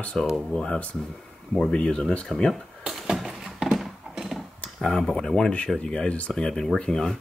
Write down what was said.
So we'll have some more videos on this coming up. But what I wanted to share with you guys is something I've been working on.